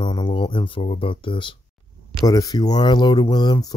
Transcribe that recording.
On a little info about this. But if you are loaded with info,